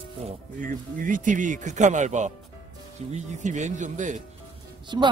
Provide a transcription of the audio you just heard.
이게 EDTV 극한 알바. 지금 EDTV 매니저인데 신발.